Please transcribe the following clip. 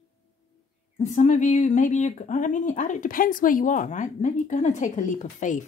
And some of you, maybe you're, I mean, it depends where you are, right? Maybe you're going to take a leap of faith.